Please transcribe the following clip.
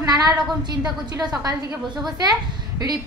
নানা রকম চিন্তা করছিল সকাল থেকে বসে বসে।